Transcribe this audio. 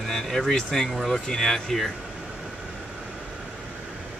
And then everything we're looking at here.